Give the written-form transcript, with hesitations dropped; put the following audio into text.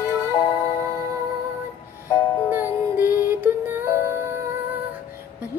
Nandito na.